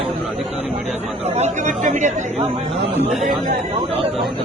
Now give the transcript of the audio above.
ಅಧಿಕಾರಿ ಮೀಡಿಯಾ ಮಾತಾಡೋದು. ನೀವು ಜವಾಬ್ದಾರಿಯಿಂದ.